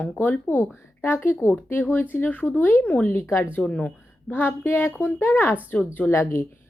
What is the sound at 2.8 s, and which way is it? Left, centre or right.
Speech, centre.